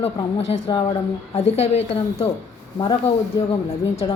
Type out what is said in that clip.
Promotions రావడము, అధిక వేతనంతో మరొక ఉద్యోగం లభించడం.